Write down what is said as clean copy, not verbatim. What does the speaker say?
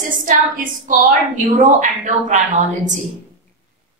System is called neuroendocrinology.